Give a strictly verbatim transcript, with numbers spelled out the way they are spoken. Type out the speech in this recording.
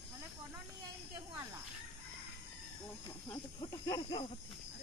भले कोनो नहीं है इनके हुआ ला। हाँ तो फोटो कर।